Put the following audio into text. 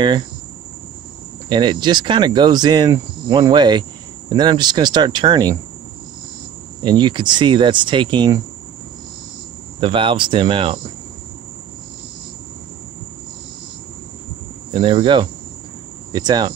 And it just kind of goes in one way, and then I'm just going to start turning, and you could see that's taking the valve stem out. And there we go, it's out.